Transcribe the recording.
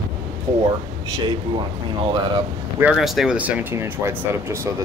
poor shape. We want to clean all that up. We are going to stay with a 17-inch wide setup just so that